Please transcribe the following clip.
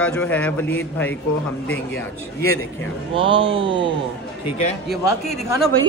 जो है वलीद भाई को हम देंगे आज। ये देखिए आप। वाओ, ठीक है, ये वाकई दिखाना भाई।